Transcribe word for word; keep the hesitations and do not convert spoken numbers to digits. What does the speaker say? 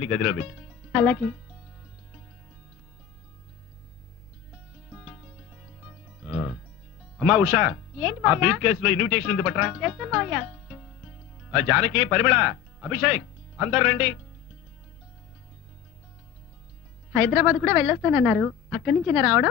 గదిలో పెట్టు. అలాగే. అమ్మా ఉషా, ఆ బ్రీఫ్ కేసులో ఇన్విటేషన్ ఉంది పట్రా. జానకి, పరిమళ, అభిషేక్ అందరు రండి. హైదరాబాద్ కూడా వెళ్ళొస్తానన్నారు, అక్కడి నుంచి రావడం.